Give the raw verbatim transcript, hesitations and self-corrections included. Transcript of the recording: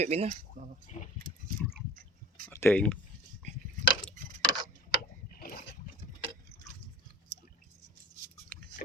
Mina. Teuing.